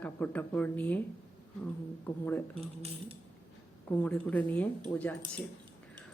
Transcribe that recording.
কাপড় টাপড় নিয়ে কোমরে কোমরে করে নিয়ে ও যাচ্ছে।